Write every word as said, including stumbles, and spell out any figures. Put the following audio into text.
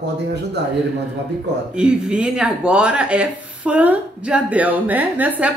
Podem ajudar. E ele manda uma picota. E Vini agora é fã de Adele, né? Nessa época.